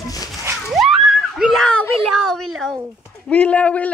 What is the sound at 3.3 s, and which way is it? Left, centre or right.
Speech, centre.